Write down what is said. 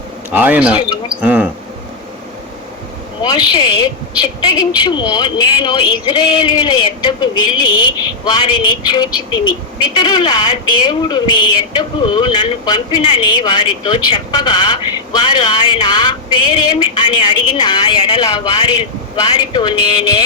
ఆయన మోషే, చిత్తగించుము, నేను ఇజ్రాయేలీయుల యొద్దకు వెళ్ళి వారిని చూచితిని. పితరుల దేవుడు మీ యొద్దకు నన్ను పంపినని వారితో చెప్పగా, వారు ఆయన పేరేమి అని అడిగిన ఎడల వారితో నేనే.